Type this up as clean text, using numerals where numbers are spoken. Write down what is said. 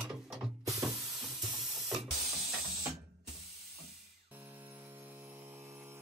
(no speech)